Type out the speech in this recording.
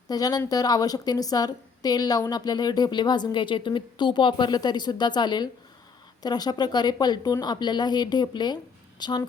त्याच्यानंतर आवश्यकतेनुसार तेल लावून आपल्याला हे ढेपले भाजून घ्यायचे. तुम्ही तूप वापरलं तरीसुद्धा चालेल. तर अशा प्रकारे पलटून आपल्याला हे ढेपले छान.